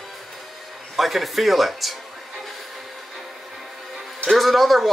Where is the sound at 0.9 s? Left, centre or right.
Centre.